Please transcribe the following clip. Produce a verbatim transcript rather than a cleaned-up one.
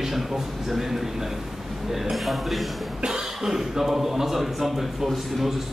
Of the main renal artery. ده برضو another example for stenosis.